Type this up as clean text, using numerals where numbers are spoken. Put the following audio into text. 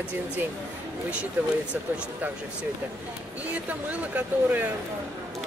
Один день высчитывается точно так же все это. И это мыло, которое...